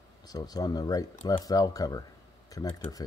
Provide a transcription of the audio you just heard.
So it's on the right left valve cover connector face.